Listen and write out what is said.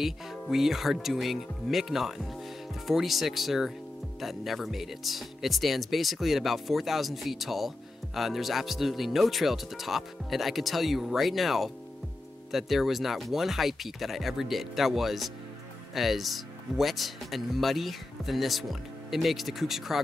We are doing McNaughton, the 46er that never made it. It stands basically at about 4,000 feet tall. There's absolutely no trail to the top. And I could tell you right now that there was not one high peak that I ever did that was as wet and muddy than this one. It makes the Couchsachraga